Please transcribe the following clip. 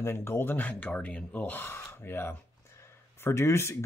And then Golden Guardian. Oh, yeah. Firdoch